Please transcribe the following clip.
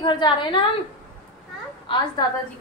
घर जा रहे हैं ना हम। आज दादाजी।